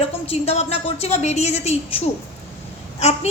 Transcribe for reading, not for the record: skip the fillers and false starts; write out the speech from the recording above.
এরকম চিন্তা ভাবনা করছে বা বেরিয়ে যেতে ইচ্ছুক। আপনি।